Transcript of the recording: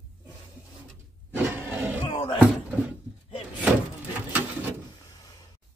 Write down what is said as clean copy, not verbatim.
Oh, that's a heavy son of a bitch.